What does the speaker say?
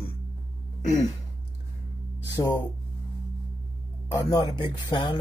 So I'm not a big fan